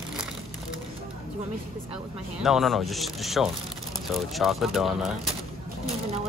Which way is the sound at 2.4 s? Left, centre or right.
Centre.